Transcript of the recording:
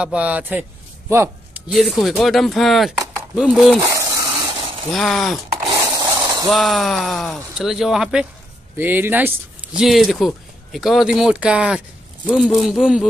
बात है, वाह। ये देखो एक और डंपर, बूम बूम, वाह वाह, चले जाओ वहाँ पे, वेरी नाइस। ये देखो एक और remote car, boom boom boom boom.